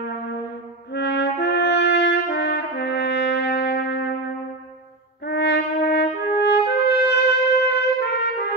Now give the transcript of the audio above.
(no speech)